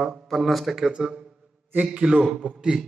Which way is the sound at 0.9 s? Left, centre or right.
Centre.